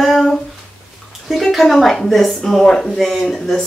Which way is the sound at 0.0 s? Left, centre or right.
Centre.